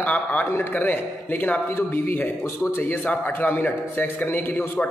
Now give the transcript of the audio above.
आप 8 मिनट कर रहे हैं, लेकिन आपकी जो बीवी है उसको चाहिए साहब 18 मिनट सेक्स करने के लिए, उसको।